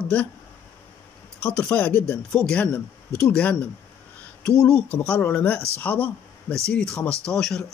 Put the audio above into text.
ده خط رفيع جدا فوق جهنم، بطول جهنم، طوله كما قال العلماء الصحابة مسيرة 15.